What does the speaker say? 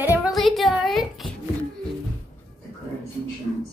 Getting really dark. Declares insurance.